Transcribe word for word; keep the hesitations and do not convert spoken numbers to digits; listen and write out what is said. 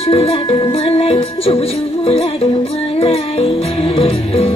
लाग्यो मलाई, झुमझुम लाग्यो मलाई।